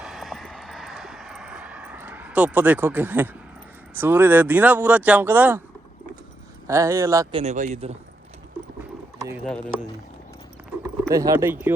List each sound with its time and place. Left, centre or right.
0.0 s vehicle: centre
3.9 s speech: centre
6.7 s speech: centre
7.3 s speech: right
9.4 s speech: centre
11.1 s speech: centre